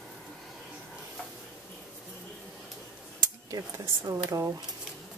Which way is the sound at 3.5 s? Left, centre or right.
Right.